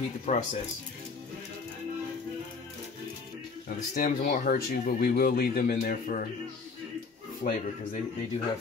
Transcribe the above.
Repeat the process. Now the stems won't hurt you, but we will leave them in there for flavor because they do have